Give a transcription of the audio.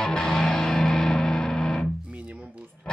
Минимум boost.